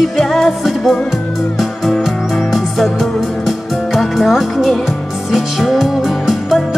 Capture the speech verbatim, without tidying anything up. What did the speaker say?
Тебя судьбой задует, как на окне, свечу.